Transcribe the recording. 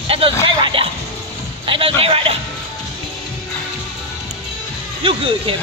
That's okay right there. That's okay right there. You good, Kevin.